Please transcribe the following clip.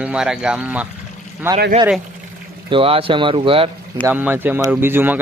હું મારા ગામમાં, મારા ઘરે. જો આ છે મારું ઘર, ગામમાં છે મારું બીજું મકાન.